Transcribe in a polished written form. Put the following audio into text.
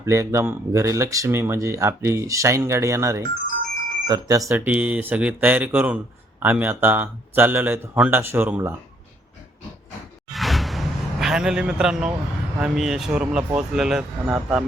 आपली एकदम घरी लक्ष्मी म्हणजे आपली शाईन गाडी येणार आहे. तर त्यासाठी सगळी तयारी करून आम्ही आता चाललेलो आहेत होंडा शोरूमला. फायनली मित्रांनो, आम्ही शोरूमला पोहोचलेलो आहेत आणि आता.